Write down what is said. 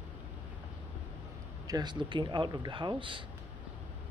Just looking out of the house.